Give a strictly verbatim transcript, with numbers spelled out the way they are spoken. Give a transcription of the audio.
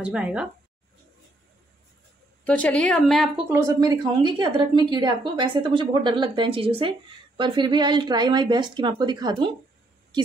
में आएगा। तो चलिए अब मैं आपको क्लोजअप में दिखाऊंगी कि अदरक में कीड़े आपको, वैसे तो मुझे बहुत डर लगता है इन चीज़ों से, पर फिर भी I will try my best कि मैं आपको दिखा दूँ। कि।